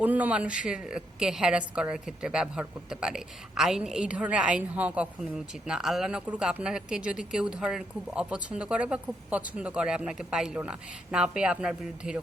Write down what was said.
অন্য মানুষেরকে হ্যারাস করার ক্ষেত্রে ব্যবহার করতে পারে। আইন, এই ধরনের আইন হওয়া কখনোই উচিত না। আল্লাহ না করুক, আপনাকে যদি কেউ ধরেন খুব অপছন্দ করে বা খুব পছন্দ করে, আপনাকে পাইলো না, না পেয়ে আপনার বিরুদ্ধে।